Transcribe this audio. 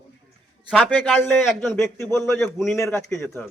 সাপে কাটলে একজন ব্যক্তি বলল যে গুনিনের কাছকে যেতে হবে।